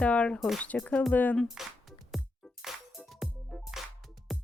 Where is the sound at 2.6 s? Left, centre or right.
Centre.